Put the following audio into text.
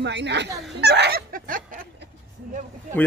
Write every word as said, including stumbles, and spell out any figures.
Might not. Right. We